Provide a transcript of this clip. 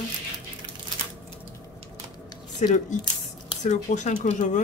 C'est le X. C'est le prochain que je veux.